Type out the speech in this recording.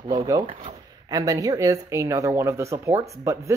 logo. And then here is another one of the supports, but this